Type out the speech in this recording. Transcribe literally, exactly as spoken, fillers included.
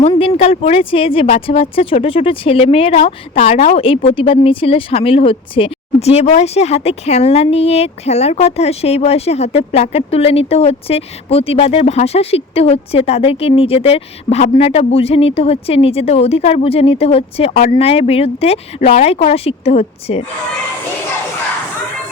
এমন দিনকাল পড়েছে যে বাচ্চা বাচ্চা ছোট ছোট ছেলেমেয়েরাও তারাও এই প্রতিবাদ মিছিলে সামিল হচ্ছে। যে বয়সে হাতে খেলনা নিয়ে খেলার কথা, সেই বয়সে হাতে প্ল্যাকার্ড তুলে নিতে হচ্ছে, প্রতিবাদের ভাষা শিখতে হচ্ছে, তাদেরকে নিজেদের ভাবনাটা বুঝে নিতে হচ্ছে, নিজেদের অধিকার বুঝে নিতে হচ্ছে, অন্যায়ের বিরুদ্ধে লড়াই করা শিখতে হচ্ছে।